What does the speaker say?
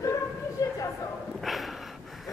Życia są.